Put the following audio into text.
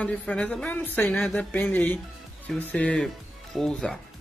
Uma diferença, mas não sei, né? Depende aí se você for usar.